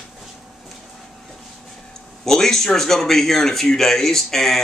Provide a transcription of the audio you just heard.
Well, Easter is going to be here in a few days, and